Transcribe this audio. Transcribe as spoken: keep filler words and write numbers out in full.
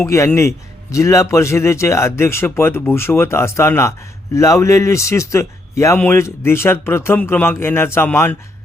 यांनी जिल्हा परिषदेचे अध्यक्षपद भूषवत असताना लावलेली शिस्त यामुळेच देशात प्रथम क्रमांक येण्याचा मान.